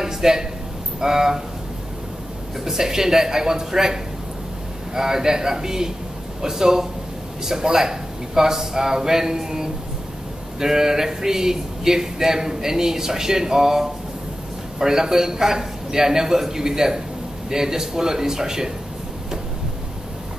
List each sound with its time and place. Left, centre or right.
0.0 s a sound: centre
1.0 s speech: centre
2.6 s a man's voice: centre